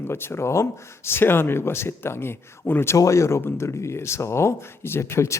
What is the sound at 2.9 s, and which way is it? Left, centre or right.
Speech, left.